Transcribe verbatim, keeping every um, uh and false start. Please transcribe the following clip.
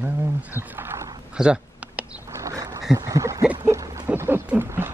가자.